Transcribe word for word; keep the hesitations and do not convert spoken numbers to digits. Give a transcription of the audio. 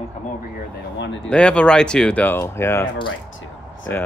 Come over here. They don't want to do. They have a right to, though. Yeah. They have a right to. So. Yeah.